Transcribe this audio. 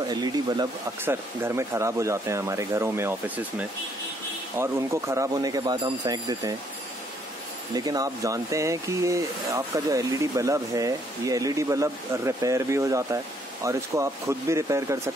LED bulb अक्सर घर में ख़राब हो जाते हैं, हमारे घरों में, ऑफिसेस में, और उनको ख़राब होने के बाद हम फेंक देते हैं। लेकिन आप जानते हैं कि ये आपका जो LED bulb है, ये LED bulb repair भी हो जाता है और इसको आप खुद भी रिपेयर कर सकते।